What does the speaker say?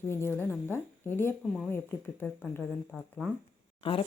வீடியோவில் நம்ம இடியாப்ப மாவு எப்படி ப்ரிப்பேர் பண்ணுறதுன்னு பார்க்கலாம். அரை.